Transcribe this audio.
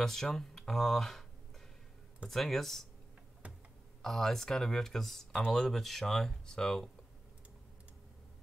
Question. The thing is, it's kind of weird because I'm a little bit shy, so.